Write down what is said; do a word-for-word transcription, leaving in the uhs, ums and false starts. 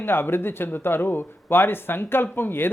అభివృద్ధి చెందుతారు. వారి సంకల్పం ఏదైతే.